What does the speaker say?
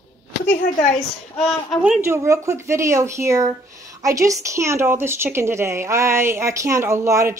Okay, hi guys. I want to do a real quick video here. I just canned all this chicken today. I canned a lot of